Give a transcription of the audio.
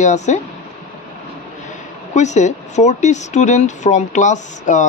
আছে। কৈছে 40 student from class.